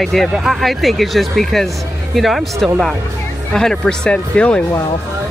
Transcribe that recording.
I did, but I think it's just because, you know, I'm still not 100% feeling well.